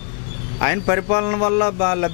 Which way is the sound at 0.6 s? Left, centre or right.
Left.